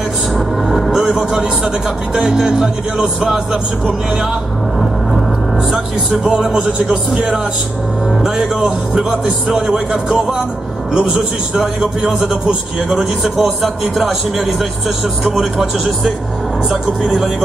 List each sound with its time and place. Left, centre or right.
0.7 s music: centre
1.0 s speech: centre
6.2 s speech: centre
8.2 s speech: centre
11.6 s speech: centre
12.9 s a man's voice: centre
15.2 s a man's voice: centre